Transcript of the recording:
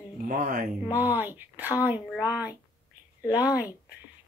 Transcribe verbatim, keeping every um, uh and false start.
Mime. My time, lime, lime.